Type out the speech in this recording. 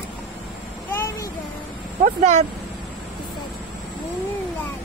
There we go. What's that? He said,